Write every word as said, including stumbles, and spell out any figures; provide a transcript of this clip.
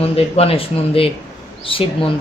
মন্দির, গণেশ মন্দির, শিব মন্দির।